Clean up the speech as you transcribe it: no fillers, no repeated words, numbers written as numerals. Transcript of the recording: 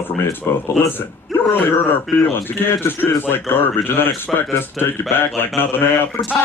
For me, it's both. But listen, you really hurt our feelings. You can't just treat us like garbage and then expect us to take you back like nothing happened.